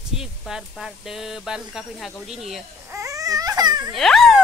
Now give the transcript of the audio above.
थिग बार बारदो, बारहुंखा फैनो हागौ दिनै।